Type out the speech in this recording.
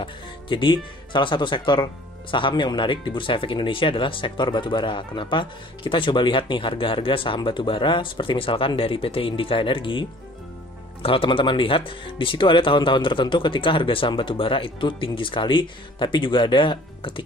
Jadi, salah satu sektor saham yang menarik di Bursa Efek Indonesia adalah sektor batubara. Kenapa? Kita coba lihat nih harga-harga saham batubara, seperti misalkan dari PT Indika Energy. Kalau teman-teman lihat, di situ ada tahun-tahun tertentu ketika harga saham batubara itu tinggi sekali, tapi juga ada ketika